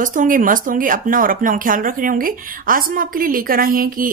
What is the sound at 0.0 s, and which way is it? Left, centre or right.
Speech, right.